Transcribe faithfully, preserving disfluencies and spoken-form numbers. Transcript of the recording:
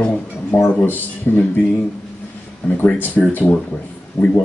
A marvelous human being and a great spirit to work with. We welcome.